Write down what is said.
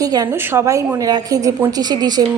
কেন সবাই মনে রাখে যে 25শে ডিসেম্বর।